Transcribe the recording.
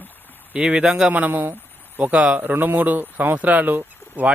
ఈ విధంగా మనము ఒక 2-3 సంవత్సరాలు.